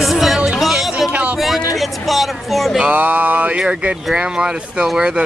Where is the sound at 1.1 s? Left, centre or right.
Right.